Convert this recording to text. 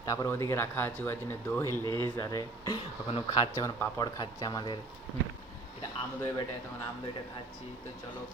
তারপরে ওদিকে রাখা আছে ওর জন্য দই, লেজ, আরে ওখানে খাচ্ছে, ওখানে পাঁপড় খাচ্ছে আমাদের। এটা আম দই বেটে, তখন আম দইটা খাচ্ছি। তো চলো।